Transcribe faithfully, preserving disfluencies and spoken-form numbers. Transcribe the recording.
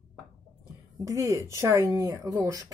Дві чайні ложки.